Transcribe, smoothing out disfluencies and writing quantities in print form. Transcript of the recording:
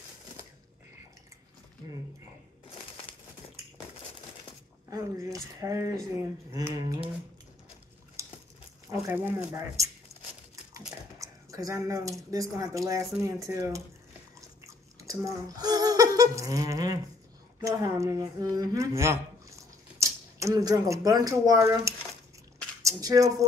That was just crazy. Okay, one more bite. Because I know this going to have to last me until tomorrow. No harm in it. Yeah. I'm going to drink a bunch of water and chill for